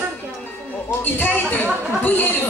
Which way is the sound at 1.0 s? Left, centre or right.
Left.